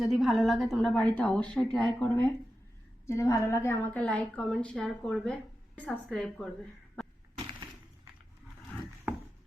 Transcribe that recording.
যদি ভালো লাগে তোমরা বাড়িতে অবশ্যই ট্রাই করবে। যদি ভালো লাগে আমাকে like, comment, share করবে, সাবস্ক্রাইব করবে।